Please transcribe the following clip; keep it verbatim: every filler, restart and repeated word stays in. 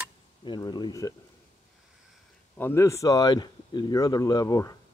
and release it. On this side is your other lever.